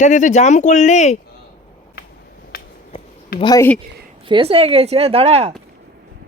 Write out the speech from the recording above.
এটা দিয়ে তো জাম করলে ভাই, শেষ হয়ে গেছে, দাঁড়া।